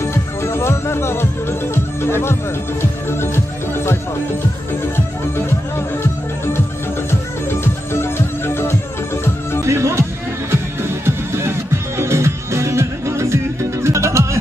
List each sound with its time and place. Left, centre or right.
0.0 s music: left
2.0 s speech: left
2.8 s music: left
7.6 s music: left
9.7 s speech: right
10.5 s music: right